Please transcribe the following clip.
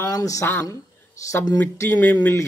आन शान सब मिट्टी में मिल।